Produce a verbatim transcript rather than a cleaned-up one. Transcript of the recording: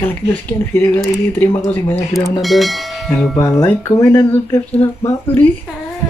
Kalau gitu sekian video kali ini, terima kasih banyak sudah menonton. Jangan lupa like, comment, dan subscribe channel Mauri.